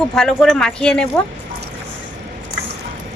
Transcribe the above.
খুব ভালো করে মাখিয়ে নেব।